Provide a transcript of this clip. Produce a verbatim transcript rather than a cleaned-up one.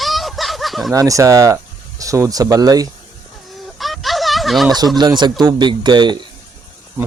Nani sa sud sa balay. Nang masudlan sa tubig kay.